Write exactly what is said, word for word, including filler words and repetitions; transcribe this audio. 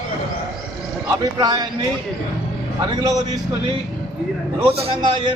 అభిప్రాయాన్ని పరిగణలోకి తీసుకొని నూతనంగా.